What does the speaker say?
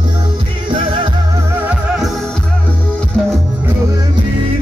Olvidará. Lo de mí.